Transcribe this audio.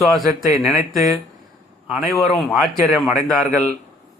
விசுவாசத்தை நினைத்து அனைவரும் ஆச்சரியம் அடைந்தார்கள்.